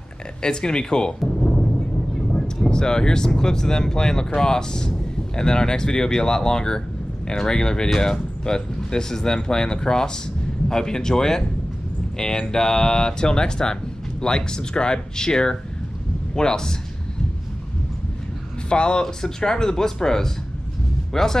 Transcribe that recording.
It's gonna be cool. So here's some clips of them playing lacrosse, and then our next video will be a lot longer and a regular video, but this is them playing lacrosse. I hope you enjoy it, and till next time, like, subscribe, share. What else? Follow, subscribe to the Bliss Bros. We also